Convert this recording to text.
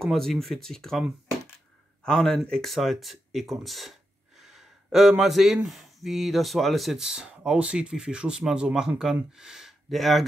47 Gramm Harnen Excite Econs. Mal sehen, wie das so alles jetzt aussieht, wie viel Schuss man so machen kann. Der